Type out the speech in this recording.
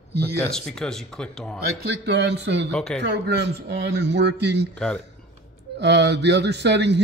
But that's because you clicked on. I clicked on, so the program's on and working. Got it. The other setting